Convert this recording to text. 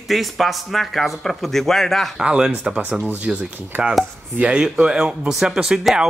Ter espaço na casa pra poder guardar. A Alanis tá passando uns dias aqui em casa. E aí, você é a pessoa ideal.